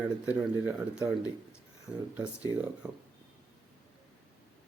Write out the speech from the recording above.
അടുത്ത വണ്ടി ടെസ്റ്റ് ചെയ്ത് നോക്കാം.